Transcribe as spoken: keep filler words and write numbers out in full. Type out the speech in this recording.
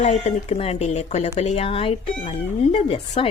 ആയിട്ട് നിൽക്കുന്ന കണ്ടില്ലേ, കൊല കൊലയായിട്ട് നല്ല രസമായിട്ട്.